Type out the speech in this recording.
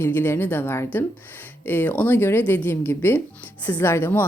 Bilgilerini de verdim. Ona göre dediğim gibi sizler de muhakkak.